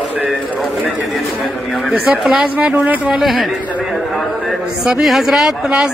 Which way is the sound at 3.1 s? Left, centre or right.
Centre.